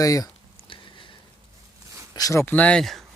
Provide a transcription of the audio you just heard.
Шрапнель.